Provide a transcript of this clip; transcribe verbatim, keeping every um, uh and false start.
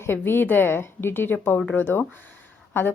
Heavy ಇದೆ D D T ಪೌಡ್ರದು. ಅದು.